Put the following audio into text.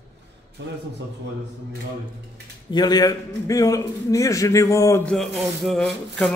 Pa ne znam sad su valjda sanirali. Jel je bio niži nivo od